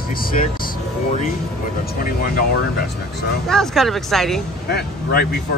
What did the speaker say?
66.40 with a $21 investment. So that was kind of exciting. Right before.